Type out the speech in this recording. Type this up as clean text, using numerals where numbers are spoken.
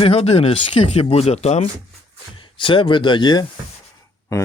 Години, скільки буде там, це видає.